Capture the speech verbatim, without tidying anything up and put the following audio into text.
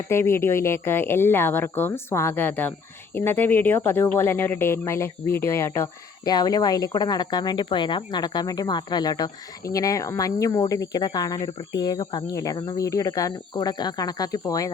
ഇന്നത്തെ വീഡിയോയിലേക്ക് എല്ലാവർക്കും സ്വാഗതം. ഇന്നത്തെ വീഡിയോ പതിവ് പോലെ തന്നെ ഒരു day in my life video കേട്ടോ. രാവിലെ വയലിൽ കൂടെ നടക്കാൻ വേണ്ടി പോയതാണ്. നടക്കാൻ വേണ്ടി മാത്രമല്ല കേട്ടോ, ഇങ്ങനെ മഞ്ഞ് മൂടി നിൽക്കുന്ന കാണാൻ ഒരു പ്രത്യേക ഭംഗിയല്ലേ, അതൊന്ന് വീഡിയോ എടുക്കാൻ കൂടെ കണക്കാക്കി പോയതാണ്.